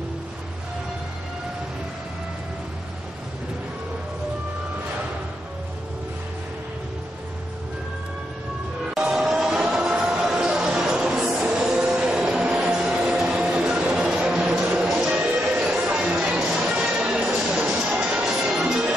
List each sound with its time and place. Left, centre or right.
8.9 s music: centre
11.4 s a sound: right
11.7 s music: centre
12.7 s vacuum cleaner: centre
13.4 s music: centre
15.9 s a sound: centre
17.4 s music: centre